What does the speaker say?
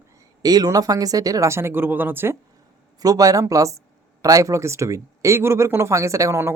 এই লুনা ফাঙ্গিসাইডের রাসায়নিক গ্রুপ উপাদান হচ্ছে ফ্লোপাইরাম প্লাস ট্রাইফ্লক্সিস্ট্রোবিন। এই গ্রুপের কোনো ফাঙ্গিসাইড এখন অন্য।